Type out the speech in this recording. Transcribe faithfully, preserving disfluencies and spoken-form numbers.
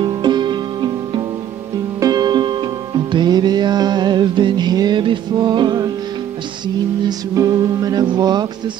Baby, I've been here before. I've seen this room and I've walked this